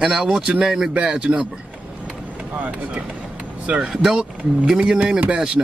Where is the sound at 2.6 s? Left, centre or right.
Right.